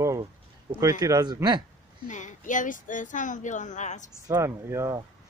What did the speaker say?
U koji ti razred? Ne? Ne, ja bi samo bila na razredu. Stvarno, ja.